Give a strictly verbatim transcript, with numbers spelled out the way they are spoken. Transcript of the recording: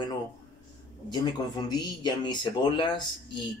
Bueno, ya me confundí, ya me hice bolas y